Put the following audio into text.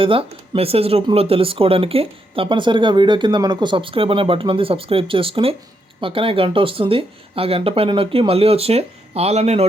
లేదా మెసేజ్ రూపంలో తెలుసుకోవడానికి తప్పనిసరిగా వీడియో కింద మనకు సబ్స్క్రైబ్ అనే బటన్ ఉంది. సబ్స్క్రైబ్ చేసుకుని పక్కనే గంట వస్తుంది. ఆ గంట పైన నొక్కి మళ్ళీ వచ్చే ఆల్ అనే.